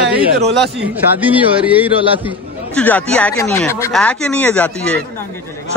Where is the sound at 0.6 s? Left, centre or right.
Centre.